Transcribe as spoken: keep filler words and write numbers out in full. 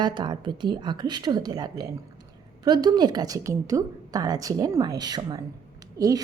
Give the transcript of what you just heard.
তার প্রতি আকৃষ্ট হতে লাগলেন। প্রদ্যুম্নের কাছে কিন্তু তাঁরা ছিলেন মায়ের সমান। এই।